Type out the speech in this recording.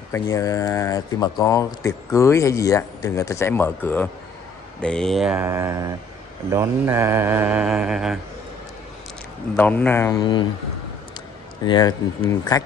Coi như khi mà có tiệc cưới hay gì á thì người ta sẽ mở cửa để đón khách.